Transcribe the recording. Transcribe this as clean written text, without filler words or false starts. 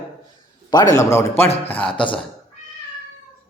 पाडेला ब्रावणे पाड. हा तसा.